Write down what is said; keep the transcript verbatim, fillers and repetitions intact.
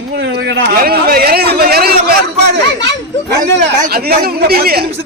இறங்குது பாரு, இறங்குது பாரு, இறங்குது பாரு. அது எங்க முடியலையே.